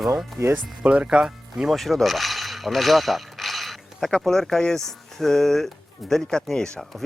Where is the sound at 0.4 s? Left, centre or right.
Right.